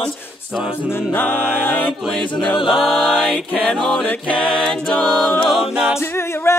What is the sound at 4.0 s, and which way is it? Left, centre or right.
Music, left.